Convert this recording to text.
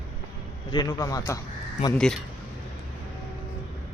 रेणुका माता मंदिर.